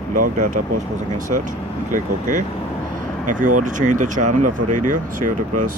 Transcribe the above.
Log data post-processing set, click OK. If you want to change the channel of a radio, so you have to press